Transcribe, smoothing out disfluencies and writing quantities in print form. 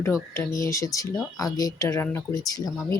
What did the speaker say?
ডগটা নিয়ে এসেছিল। আগে একটা রান্না করেছিলাম আমি।